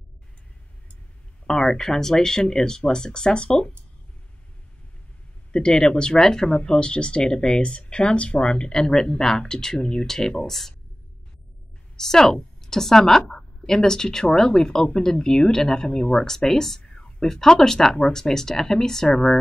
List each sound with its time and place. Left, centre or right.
1.5 s speech: centre
5.5 s speech: centre
12.0 s a woman's voice: centre